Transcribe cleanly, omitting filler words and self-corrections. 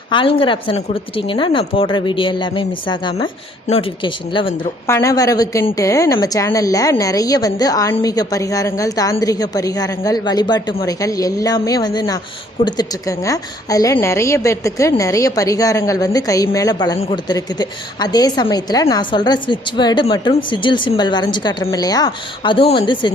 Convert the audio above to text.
ஆளுங்கிற ஆப்ஷனை கொடுத்துட்டிங்கன்னா நான் போடுற வீடியோ எல்லாமே மிஸ் ஆகாமல் நோட்டிஃபிகேஷனில் வந்துடும். பண வரவுக்குன்ட்டு நம்ம சேனலில் நிறைய வந்து ஆன்மீக பரிகாரங்கள், தாந்திரிக பரிகாரங்கள், வழிபாட்டு முறைகள் எல்லாமே வந்து நான் கொடுத்துட்ருக்கேங்க. அதில் நிறைய பேர்த்துக்கு நிறைய பரிகாரங்கள் வந்து கை மேலே பலன் கொடுத்துருக்குது. அதே சமயத்தில் நான் சொல்கிற ஸ்விட்ச் வேர்டு மற்றும் சிஜில் சிம்பல் வரைஞ்சி காட்டுறோம் இல்லையா, அதுவும் வந்து